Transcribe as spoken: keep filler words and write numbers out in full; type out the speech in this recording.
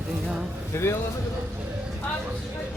Tereyağı. Tereyağı.